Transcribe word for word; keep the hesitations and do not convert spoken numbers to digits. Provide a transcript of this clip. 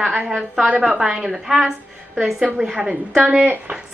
I have thought about buying in the past, but I simply haven't done it.